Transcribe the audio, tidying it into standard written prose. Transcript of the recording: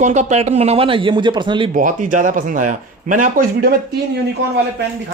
का पैटर्न बना हुआ ना, ये मुझे पर्सनली बहुत ही ज्यादा पसंद आया। मैंने आपको इस वीडियो में 3 यूनिकॉर्न वाले पेन दिखाए।